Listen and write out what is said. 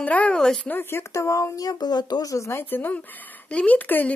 Понравилось, но эффекта вау не было тоже, знаете, ну, лимитка.